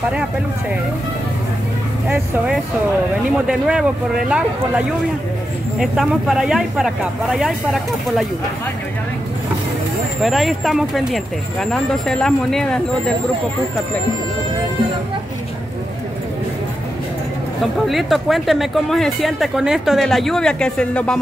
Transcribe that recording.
Pareja peluche. Eso, eso. Venimos de nuevo por el agua, por la lluvia. Estamos para allá y para acá, para allá y para acá por la lluvia. Pero ahí estamos pendientes, ganándose las monedas los del grupo Cuscatlán. Don Pablito, cuénteme cómo se siente con esto de la lluvia, que se lo vamos.